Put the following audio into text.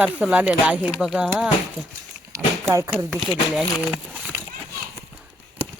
Parcel आलेलं आहे बघा. आमचं आम्ही काय खरेदी केलेले आहे.